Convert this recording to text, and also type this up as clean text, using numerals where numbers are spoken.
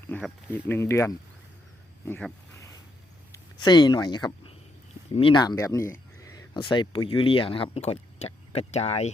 นะครับ อีก1 เดือน นี่ครับ ใส่หน่อยครับ มีน้ำแบบนี้ เราใส่ปุ๋ยยูเรียนะครับมันก็จะกระจาย